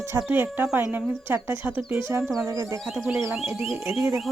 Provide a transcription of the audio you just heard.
ছাতু একটা পাইনি, আমি কিন্তু চারটা ছাতু পেয়েছিলাম, তোমাদেরকে দেখাতে ভুলে গেলাম। এদিকে এদিকে দেখো।